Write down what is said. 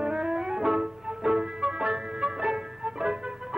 (no speech)